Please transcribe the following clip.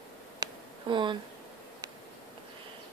Come on.